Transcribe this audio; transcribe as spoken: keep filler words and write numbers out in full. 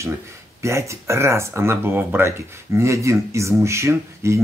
Пять раз она была в браке. Ни один из мужчин ей